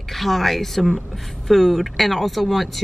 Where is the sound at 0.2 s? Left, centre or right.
Centre.